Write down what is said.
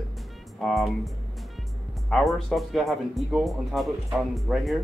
Our stuff's gonna have an eagle on top of on right here.